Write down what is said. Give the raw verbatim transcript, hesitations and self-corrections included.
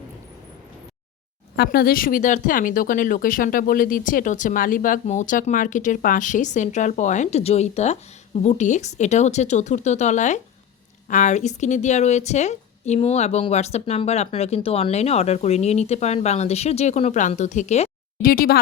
আপনাদের সুবিধার্থে আমি দোকানের লোকেশনটা বলে দিচ্ছি। এটা হচ্ছে মালিবাগ মৌচাক মার্কেটের পাশেই central point Joyita boutiques. এটা হচ্ছে চতুর্থ তলায়। আর স্ক্রিনে দেওয়া রয়েছে ইমো এবং হোয়াটসঅ্যাপ নাম্বার, আপনারা কিন্তু অনলাইনে অর্ডার করে নিয়ে নিতে পারেন বাংলাদেশের যে কোনো প্রান্ত থেকে। ভিডিওটি ভালো।